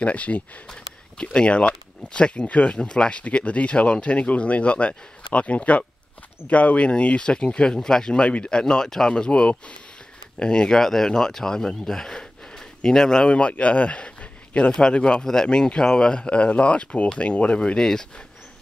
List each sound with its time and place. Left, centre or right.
0.0 s speech: left
10.8 s speech: centre
13.3 s speech: left
17.7 s speech: centre